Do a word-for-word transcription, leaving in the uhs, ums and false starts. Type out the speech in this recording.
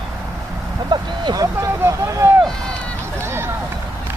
한 바퀴. 떨어져, 떨어져.